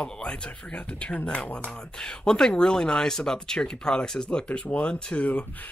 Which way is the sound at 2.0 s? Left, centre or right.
Centre.